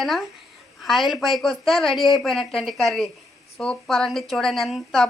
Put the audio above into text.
Oil పైకి వస్తే ready అయిపోయినట్టండి curry. Super అండి. చూడండి ఎంత.